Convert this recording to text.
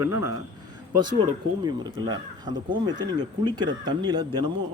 என்னென்னா, பசுவோட கோமியம் இருக்குல்ல, அந்த கோமியத்தை நீங்கள் குளிக்கிற தண்ணியில் தினமும்.